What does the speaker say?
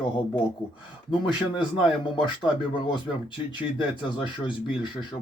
Боку. Ну, ми ще не знаємо масштабів і розмір, чи йдеться за щось більше, що.